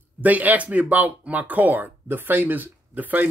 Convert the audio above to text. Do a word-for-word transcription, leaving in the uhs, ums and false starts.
They asked me about my car, the famous, the famous.